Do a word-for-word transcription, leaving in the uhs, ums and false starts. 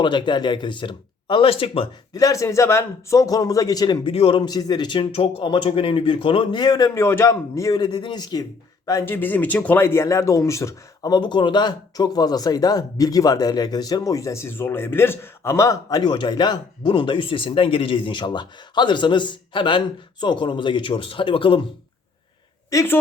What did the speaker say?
Olacak değerli arkadaşlarım. Anlaştık mı? Dilerseniz hemen son konumuza geçelim. Biliyorum sizler için çok ama çok önemli bir konu. Niye önemli hocam? Niye öyle dediniz ki? Bence bizim için kolay diyenler de olmuştur. Ama bu konuda çok fazla sayıda bilgi var değerli arkadaşlarım. O yüzden sizi zorlayabilir. Ama Ali Hoca'yla bunun da üstesinden geleceğiz inşallah. Hazırsanız hemen son konumuza geçiyoruz. Hadi bakalım. İlk soru.